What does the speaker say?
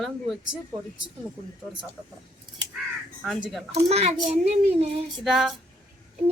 குழம்பு வச்சு பொரிச்சு நம்ம குடும்பத்தோடு சாப்பிட போகிறோம். ஆஞ்சிக்கலாம். அம்மா, அது என்ன மீன்? இதா.